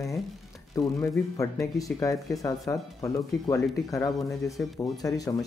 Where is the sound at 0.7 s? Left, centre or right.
Centre.